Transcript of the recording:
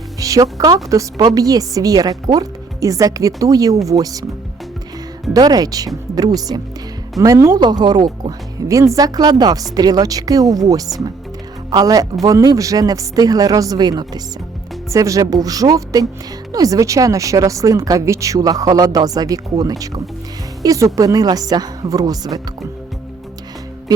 Що кактус поб'є свій рекорд і заквітує у восьме. До речі, друзі, минулого року він закладав стрілочки у восьме, але вони вже не встигли розвинутися. Це вже був жовтень, ну і, звичайно, що рослинка відчула холода за віконечком і зупинилася в розвитку.